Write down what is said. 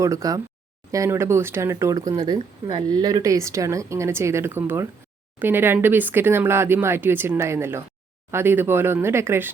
കൊടുക്കാം. ഞാനിവിടെ ബൂസ്റ്റാണ് ഇട്ട് കൊടുക്കുന്നത്. നല്ലൊരു ടേസ്റ്റാണ് ഇങ്ങനെ ചെയ്തെടുക്കുമ്പോൾ. പിന്നെ 2 ബിസ്ക്കറ്റ് നമ്മൾ ആദ്യം മാറ്റി വെച്ചിട്ടുണ്ടായിരുന്നല്ലോ, അത് ഇതുപോലെ ഒന്ന് ഡെക്കറേഷൻ.